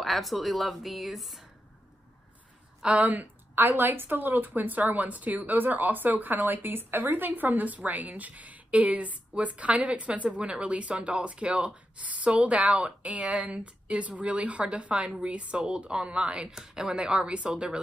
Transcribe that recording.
I absolutely love these. I liked the little Twinstar ones too. Those are also kind of like these. Everything from this range was kind of expensive when it released on Dolls Kill, sold out, and is really hard to find resold online. And when they are resold, they're really